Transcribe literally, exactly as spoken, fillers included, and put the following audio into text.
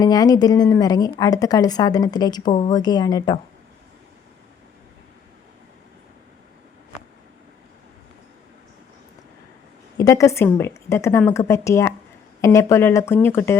ഞാൻ ഇതിൽ നിന്നും ഇറങ്ങി അടുത്ത കളിസാധനത്തിലേക്ക് പോവുകയാണ് കേട്ടോ. ഇതൊക്കെ സിമ്പിൾ, ഇതൊക്കെ നമുക്ക് പറ്റിയ എന്നെപ്പോലുള്ള കുഞ്ഞു കുട്ടികൾ.